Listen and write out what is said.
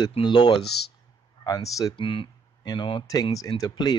Laws and certain, things into play.